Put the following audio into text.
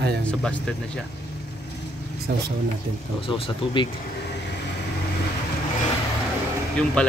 Ayan. So busted na siya. Sausaw natin to. So sa tubig. Yung pala.